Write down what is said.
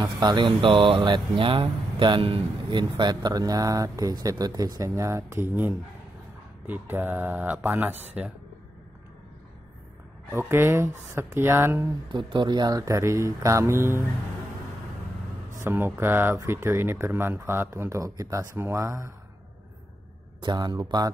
Sekali untuk LED-nya dan inverternya DC to DC nya dingin, tidak panas ya. Oke, sekian tutorial dari kami. Semoga video ini bermanfaat untuk kita semua. Jangan lupa.